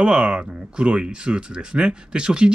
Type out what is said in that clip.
は、黒いスーツですね。で、初期